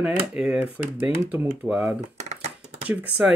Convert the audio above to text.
Né? Foi bem tumultuado. Tive que sair.